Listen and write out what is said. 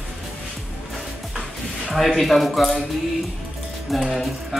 Ayo kita buka lagi dengan.